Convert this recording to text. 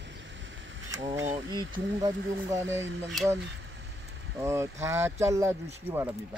이 중간중간에 있는 건 다 잘라 주시기 바랍니다.